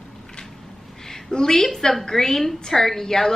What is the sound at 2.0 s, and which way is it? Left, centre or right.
Speech, centre.